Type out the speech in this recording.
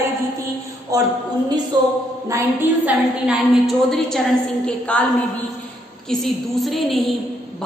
दी थी और 1979 में चौधरी चरण सिंह के काल में भी किसी दूसरे ने ही।